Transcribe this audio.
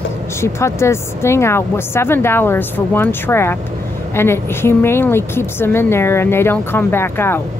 She put this thing out with $7 for one trap, and it humanely keeps them in there and they don't come back out.